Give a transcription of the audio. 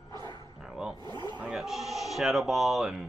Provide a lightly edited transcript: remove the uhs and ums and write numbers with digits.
Alright, well, I got Shadow Ball and